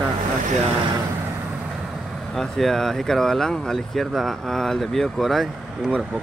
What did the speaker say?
Hacia Jícaro Galán, a la izquierda al desvío Coray y Moropoco.